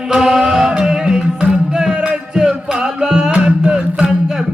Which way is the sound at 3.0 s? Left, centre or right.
Centre.